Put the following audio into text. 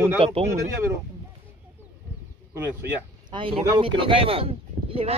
Un tapón, ¿no? Pero comienzo ya. Supongamos que no cae más. Y le va.